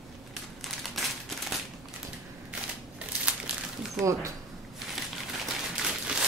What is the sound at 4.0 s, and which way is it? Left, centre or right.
Speech, right.